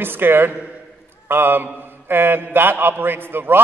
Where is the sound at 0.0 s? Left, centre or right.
Right.